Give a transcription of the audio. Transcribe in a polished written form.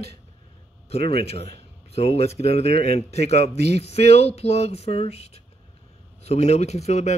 Put a wrench on it. So let's get under there and take out the fill plug first, so we know we can fill it back.